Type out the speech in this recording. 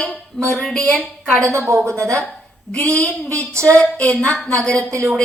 Meridian കടന്നു പോകുന്നത് Greenwich എന്ന നഗരത്തിലൂടെ.